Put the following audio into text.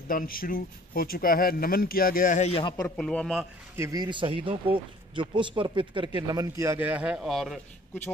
मतदान शुरू हो चुका है। नमन किया गया है यहाँ पर पुलवामा के वीर शहीदों को, जो पुष्प अर्पित करके नमन किया गया है। और कुछ।